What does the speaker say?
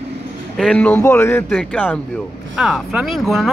E non vuole niente in cambio. Ah, Flamingo una.